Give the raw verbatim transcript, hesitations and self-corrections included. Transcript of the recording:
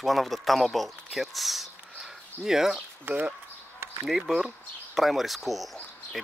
One of the tamable cats near the neighbor primary school.